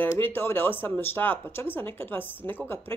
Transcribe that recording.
Vidite ovdje 8 štapa, čak za nekad vas nekoga.